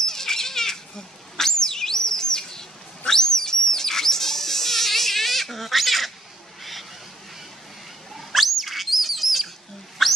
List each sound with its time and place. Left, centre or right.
0.0 s bird: centre
3.1 s goat: centre
6.6 s vehicle: centre
8.1 s bird: centre
10.0 s a sound: centre